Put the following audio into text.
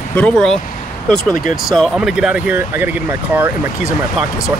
But overall, it was really good. So I'm gonna get out of here. I gotta get in my car and my keys are in my pocket, so I